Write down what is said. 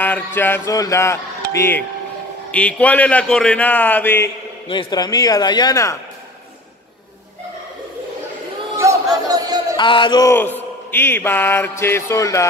Marcha, soldado. Bien. ¿Y cuál es la coordenada de nuestra amiga Dayana? A2. Y marche, soldado.